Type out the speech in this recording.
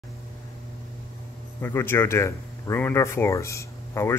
Look what Joe did. Ruined our floors. I wish.